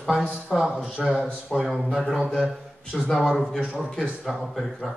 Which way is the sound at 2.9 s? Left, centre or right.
Centre.